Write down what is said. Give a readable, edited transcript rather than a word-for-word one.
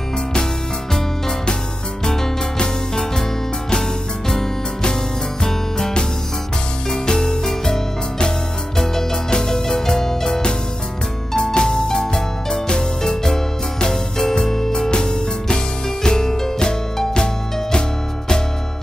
(no speech)